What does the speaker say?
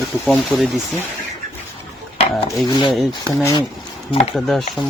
একটু কম করে দিছি। আর এগুলো এখানে আমি মুখটা দেওয়ার সময়।